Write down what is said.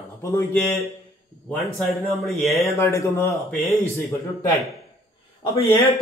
അപ്പൊ നോക്കിയേ, വൺ സൈഡിന് നമ്മൾ എ എന്നാണ് എടുക്കുന്നത്. അപ്പൊ A is equal to 10. അപ്പൊ എ.